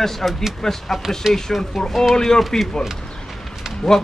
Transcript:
Our deepest appreciation for all your people who have